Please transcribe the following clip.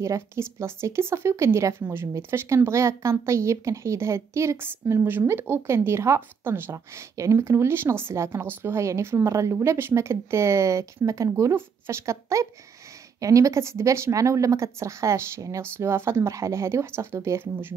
في كيس بلاستيكي صافي وكنديرها في المجمد. فاش كنبغيها كنطيب كنحيدها direct من المجمد وكنديرها في الطنجره، يعني ما كنوليش نغسلها، كنغسلوها يعني في المرة الأولى باش ما كيف ما كنقولوا فاش كطيب يعني ما كتدبالش معنا ولا ما كترخاش، يعني غسلوها في هذه المرحلة هذه واحتفظوا بها في المجمد.